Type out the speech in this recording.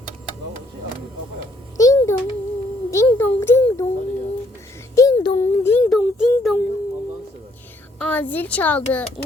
Ding dong, ding dong, ding dong. Ding dong, ding dong, ding dong. Aa, zil çaldı.